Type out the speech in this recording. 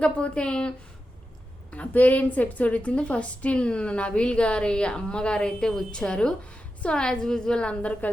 ఇకపోతే parents episode వచ్చింది. First Nabeel గారి అమ్మగారు అయితే వచ్చారు. So as usual అందరు.